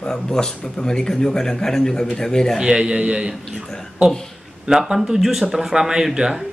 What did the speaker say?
Bos kepemilikan juga kadang-kadang juga beda-beda. Iya. Gitu. Om, 87 setelah Kramayuda,